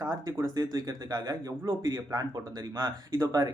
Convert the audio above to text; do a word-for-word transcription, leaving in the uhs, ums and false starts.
கார்த்திக் கூட சேர்த்து வைக்கிறதுக்காக எவ்வளோ பெரிய பிளான் போட்டோம் தெரியுமா? இதோ பாரு.